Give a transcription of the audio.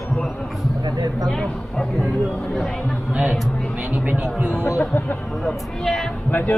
Mani pedicure. Iya. Lanjut.